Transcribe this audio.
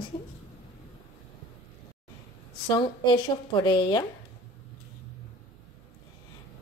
Son hechos por ella.